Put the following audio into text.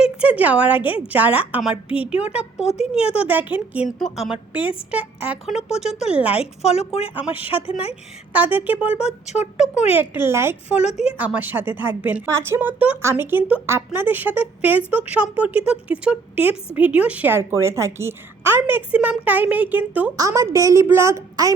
টপিকসে যাওয়ার আগে যারা আমার ভিডিওটা প্রতিনিয়ত দেখেন কিন্তু আমার পেজটা এখনও পর্যন্ত লাইক ফলো করে আমার সাথে নাই, তাদেরকে বলবো ছোট্ট করে একটা লাইক ফলো দিয়ে আমার সাথে থাকবেন। মাঝে মধ্যে আমি কিন্তু আপনাদের সাথে ফেসবুক সম্পর্কিত কিছু tips video share করে থাকি, আর ম্যাক্সিমাম টাইমেই কিন্তু আমার daily blog, I.